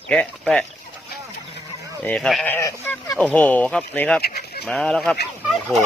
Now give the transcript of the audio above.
แกะแปะ นี่ครับ โอ้โห ครับ นี่ครับ มาแล้วครับ โอ้โห